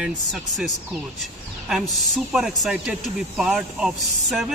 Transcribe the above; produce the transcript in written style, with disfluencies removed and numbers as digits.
And success coach. I am super excited to be part of 7